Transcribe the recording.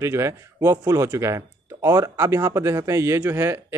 जो है वो फुल हो चुका है। तो और अब यहाँ पर देख सकते हैं ये जो है।